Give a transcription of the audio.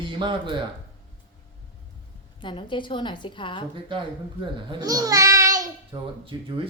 ดีมากเลยอ่ะ ไหนน้องเจโชว์หน่อยสิคะ โชว์ใกล้ๆเพื่อนๆอ่ะให้นาน นี่ไง ๆโชว์อยู่.